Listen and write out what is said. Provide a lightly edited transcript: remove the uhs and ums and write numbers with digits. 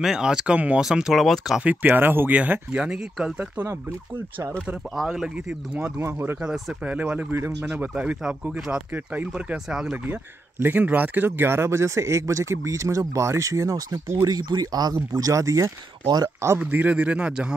में आज का मौसम थोड़ा बहुत काफ़ी प्यारा हो गया है, यानी कि कल तक तो ना बिल्कुल चारों तरफ आग लगी थी, धुआं धुआं हो रखा था। इससे पहले वाले वीडियो में मैंने बताया भी था आपको कि रात के टाइम पर कैसे आग लगी है, लेकिन रात के जो 11 बजे से 1 बजे के बीच में जो बारिश हुई है ना, उसने पूरी की पूरी आग बुझा दी है। और अब धीरे धीरे ना जहाँ